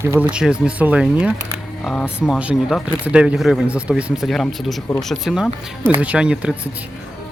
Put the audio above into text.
І величезні солені, смажені, да, 39 гривень за 180 грам, це дуже хороша ціна. Ну і звичайні 30.